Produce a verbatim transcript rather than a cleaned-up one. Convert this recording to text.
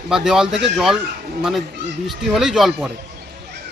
বা দেওয়াল থেকে জল, মানে বৃষ্টি হলেই জল পড়ে।